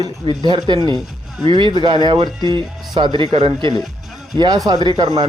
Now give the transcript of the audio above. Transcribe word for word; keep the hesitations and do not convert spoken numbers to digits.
विद्यार्थ्यांनी विविध गाण्यावरती सादरीकरण केले. या सादरीकरणाने.